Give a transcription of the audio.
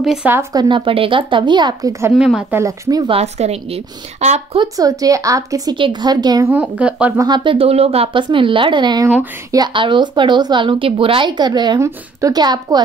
भी साफ करना पड़ेगा, तभी आपके घर में माता लक्ष्मी वास करेंगी। आप खुद सोचिए, आप किसी के घर गए हो और वहां पे दो लोग आपस में लड़ रहे हो या अड़ोस पड़ोस वालों की बुराई कर रहे हो, तो क्या आपको